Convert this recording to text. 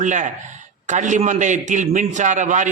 உள்ள கள்ளிமந்தயத்தில் மின்சார வாரிய